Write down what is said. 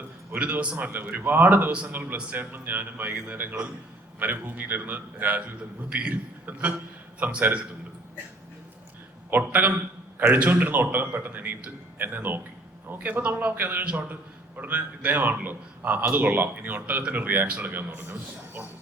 ഒരു ദിവസമല്ല, ഒരുപാട് ദിവസങ്ങൾ ബ്ലസ് ചേട്ടനും ഞാനും വൈകുന്നേരങ്ങളിൽ മരുഭൂമിയിലിരുന്ന് രാജു ഇതെന്ന് തീരും എന്ന് സംസാരിച്ചിട്ടുണ്ട്. ഒട്ടകം കഴിച്ചുകൊണ്ടിരുന്ന ഒട്ടകം പെട്ടെന്ന് എണീറ്റ് എന്നെ നോക്കി. നോക്കിയപ്പോ നമ്മളൊക്കെ അത് ഷോട്ട് ഉടനെ ഇദ്ദേഹമാണല്ലോ, ആ അത് കൊള്ളാം, ഇനി ഒട്ടകത്തിന്റെ റിയാക്ഷൻ എടുക്കാന്ന് പറഞ്ഞു.